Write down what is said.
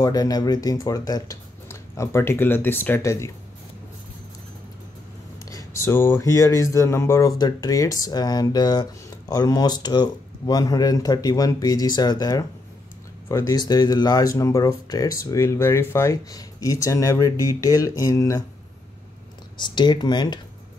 And everything for that particular this strategy. So here is the number of the trades, and almost 131 pages are there. For this there is a large number of trades. We will verify each and every detail in statement.